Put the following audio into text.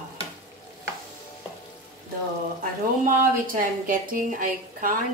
The aroma which I am getting, I can't